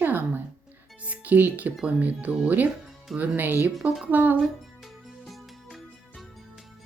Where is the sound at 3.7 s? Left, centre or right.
Centre.